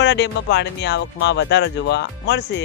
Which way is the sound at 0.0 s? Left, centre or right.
Left.